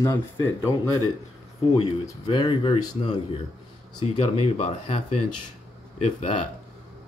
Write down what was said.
Snug fit. Don't let it fool you. It's very, very snug here. So you got maybe about a half inch, if that.